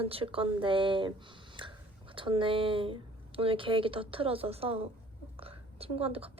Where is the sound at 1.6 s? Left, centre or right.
Centre.